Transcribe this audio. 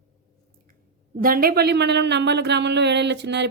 దండేపల్లి మండలం నంబాల గ్రామంలో 7 ఏళ్ల చిన్నారి